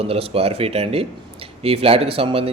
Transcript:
వందల square feet అండి. ఈ ఫ్లాట్కి సంబంధించి.